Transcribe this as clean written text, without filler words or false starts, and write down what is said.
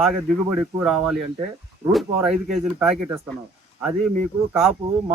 బాగా దిగుబడి ఎక్కువ రావాలి అంటే రూట్ పవర్ 5 కేజీలు ప్యాకెట్ ఇస్తున్నాం. అది మీకు కాపు.